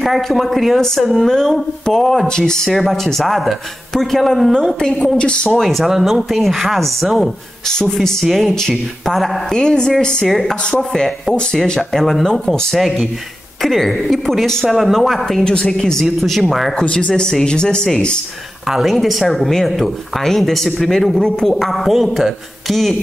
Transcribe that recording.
Que uma criança não pode ser batizada porque ela não tem condições, ela não tem razão suficiente para exercer a sua fé, ou seja, ela não consegue crer e por isso ela não atende os requisitos de Marcos 16:16. Além desse argumento, ainda esse primeiro grupo aponta que